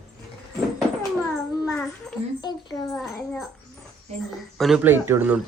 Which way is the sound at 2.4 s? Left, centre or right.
Centre.